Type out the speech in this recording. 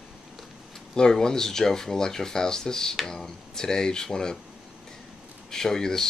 Hello everyone, this is Joe from Electrofaustus. Today I just want to show you this